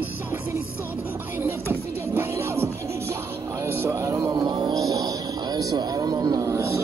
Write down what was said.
I am so out of my mind. I am so out of my mind.